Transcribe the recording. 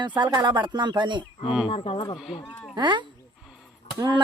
నిమిషాలకు అలా పడుతున్నాం పని. ఆ?